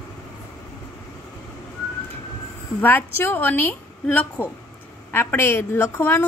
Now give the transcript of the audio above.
વાંચો અને લખો. આપણે લખવાનું.